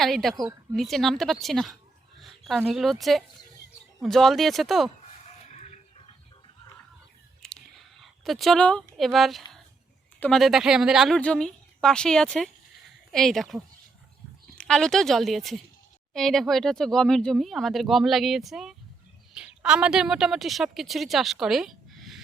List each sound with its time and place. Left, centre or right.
0.0 s speech: centre
5.5 s chicken: left
7.4 s chewing: centre
8.0 s speech: centre
14.6 s a woman's voice: centre